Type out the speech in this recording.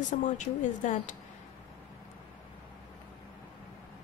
About you is that.